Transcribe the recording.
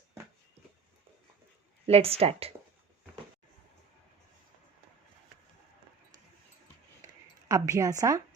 Let's start. ಅಭ್ಯಾಸ.